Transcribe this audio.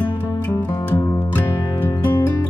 (no speech)